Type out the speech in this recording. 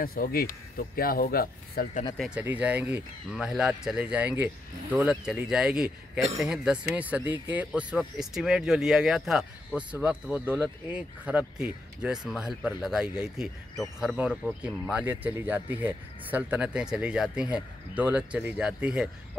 होगी तो क्या होगा? सल्तनतें चली जाएंगी, महलात चले जाएंगे, दौलत चली जाएगी। कहते हैं 10वीं सदी के उस वक्त एस्टीमेट जो लिया गया था, उस वक्त वो दौलत 1 खरब थी जो इस महल पर लगाई गई थी। तो खरबों रुपयों की मालियत चली जाती है, सल्तनतें चली जाती हैं, दौलत चली जाती है।